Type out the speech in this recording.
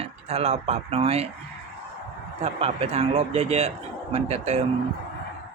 ถ้าเราปรับน้อย ถ้าปรับไปทางลบเยอะๆ มันจะเติม